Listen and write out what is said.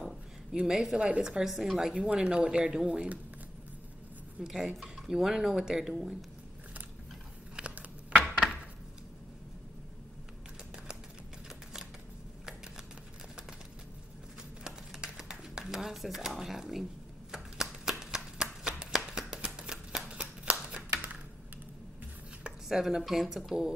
You may feel like this person, like you want to know what they're doing. Okay? You want to know what they're doing. Why is this all happening? Seven of Pentacles.